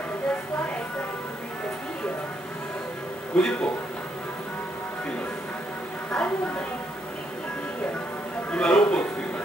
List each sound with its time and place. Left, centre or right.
3.3 s a man's voice: centre
6.1 s a sound: centre
8.5 s a man's voice: centre